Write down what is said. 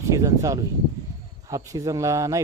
Season चालू आहे. Half सीझनला नाही.